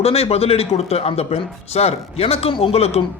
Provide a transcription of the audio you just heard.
உடனே பதிலடி கொடுத்த அந்த பெண், சார், எனக்கும் உங்களுக்கும்